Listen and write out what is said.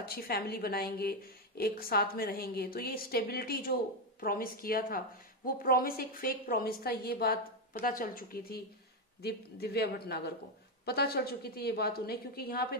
अच्छी फैमिली बनाएंगे, एक साथ में रहेंगे। तो ये स्टेबिलिटी जो प्रॉमिस किया था वो प्रॉमिस एक फेक प्रॉमिस था, ये बात पता चल चुकी थी दिव्या भटनागर को, पता चल चुकी थी ये बात उन्हें, क्योंकि यहाँ पे।